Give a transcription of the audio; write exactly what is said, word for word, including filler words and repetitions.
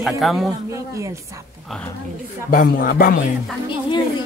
Sacamos. Y el sapo. Ajá. Vamos, vamos.